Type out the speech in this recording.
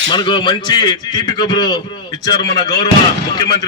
మనకు మంచి తీపి కబురు ఇచ్చారు మన గౌరవ ముఖ్యమంత్రి.